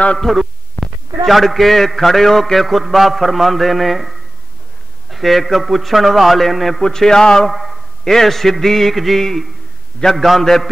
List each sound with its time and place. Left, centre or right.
0.2 s a man's voice: centre
6.8 s a man's voice: centre
7.5 s a sound: centre
8.0 s a man's voice: centre